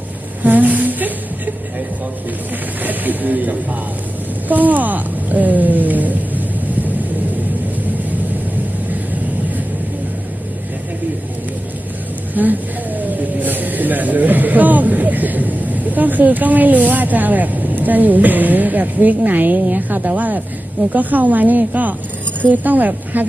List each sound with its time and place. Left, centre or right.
0.4 s a sound: right
2.8 s speech: right
12.3 s vehicle: right
20.9 s a woman's voice: right